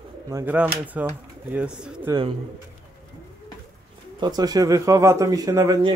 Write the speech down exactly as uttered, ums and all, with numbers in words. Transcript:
Nagramy, co jest w tym. To, co się wychowa, to mi się nawet nie